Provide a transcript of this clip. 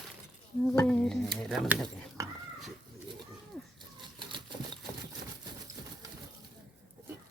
നേരാണ് ഇതിനൊക്കെ.